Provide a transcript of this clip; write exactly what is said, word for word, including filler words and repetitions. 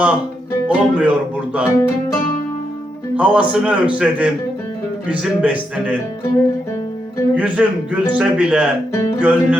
Olmuyor burada. Havasını özledim bizim Besni'nin. Yüzüm gülse bile gönlüm.